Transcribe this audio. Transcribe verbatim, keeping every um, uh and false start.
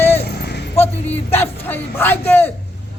প্রতিটি ব্যবসায়ী ভাইদের।